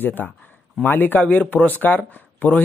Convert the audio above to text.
विजेता. मालिकावीर पुरस्कार पुरोहित.